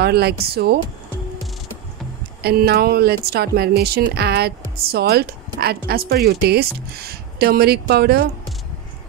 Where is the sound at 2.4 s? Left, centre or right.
Right.